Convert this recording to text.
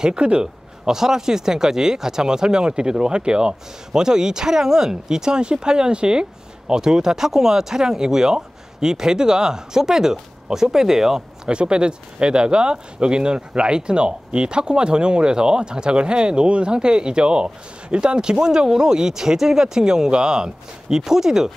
Decked 서랍 시스템까지 같이 한번 설명을 드리도록 할게요. 먼저 이 차량은 2018년식 도요타 타코마 차량이고요. 이 bed가 short bed예요. Short bed에다가 여기 있는 lightener, 이 타코마 전용으로 해서 장착을 해 놓은 상태이죠. 일단 기본적으로 이 재질 같은 경우가 이 forged,